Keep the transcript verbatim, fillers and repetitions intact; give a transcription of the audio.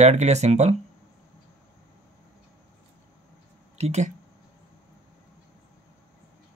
के लिए सिंपल, ठीक है।